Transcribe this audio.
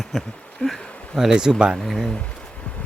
อะไรสุบาทนี่